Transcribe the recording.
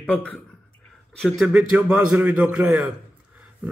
Ipak ćete biti obazrivi do kraja.